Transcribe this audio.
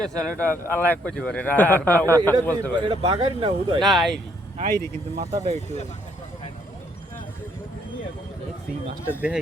এটা আল্লাহ কইতে পারে, এটা বলতে পারে। এটা বাগারি না হুদাই? না, আইরি। আইরি, কিন্তু মাথাটা একটু এই মাছটা দেখাই।